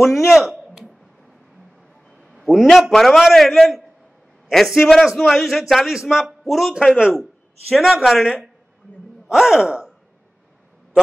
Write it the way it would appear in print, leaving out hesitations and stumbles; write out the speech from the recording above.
પુણ્ય પુણ્ય પરવારે એટલે 80 વર્ષનું આયુષ્ય 40માં પૂરું થઈ ગયું. શેના કારણે? હા.